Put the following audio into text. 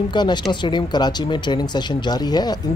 का national stadium Karachi में training session जारी है। इन।